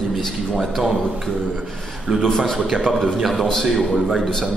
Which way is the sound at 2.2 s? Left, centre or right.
Centre.